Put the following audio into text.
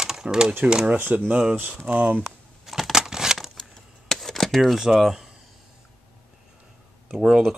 Not really too interested in those. Here's the World.